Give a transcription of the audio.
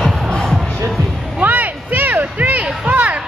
1, 2, 3, 4.